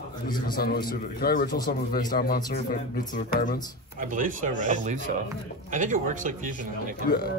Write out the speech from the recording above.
This is gonna sound really stupid. Can I ritual summon a face down monster if it meets the requirements? I believe so, right? I believe so. I think it works like fusion. Yeah.